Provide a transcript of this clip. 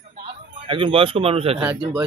একজন বয়স্ক মানুষ আছে। হ্যাঁ, একজন।